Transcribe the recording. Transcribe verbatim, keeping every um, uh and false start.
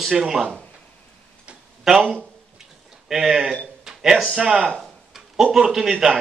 Ser humano. Então, é, essa oportunidade.